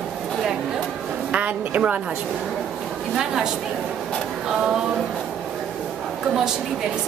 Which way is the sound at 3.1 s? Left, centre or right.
Centre.